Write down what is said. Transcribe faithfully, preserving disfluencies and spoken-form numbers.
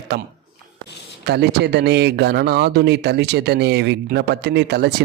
తలిచెదనే గణనాథుని తలిచెదనే విఘ్నపతిని తలచి.